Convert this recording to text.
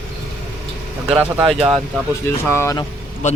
Naggrasa tayo dyan. Tapos dito sa ano,